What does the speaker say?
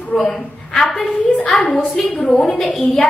Grown. Apple trees are mostly grown in the area.